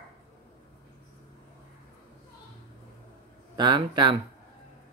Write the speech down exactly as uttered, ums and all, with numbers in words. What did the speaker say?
tám trăm.